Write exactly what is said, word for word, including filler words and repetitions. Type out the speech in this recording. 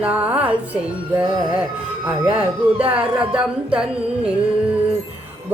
செய்த அழகுடரதம் தன்னில்.